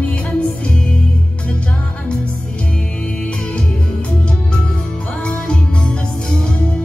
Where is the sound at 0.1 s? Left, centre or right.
Left.